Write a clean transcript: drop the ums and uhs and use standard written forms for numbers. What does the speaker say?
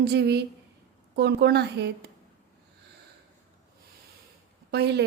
जीवी कोण कोण आहेत? पहिले.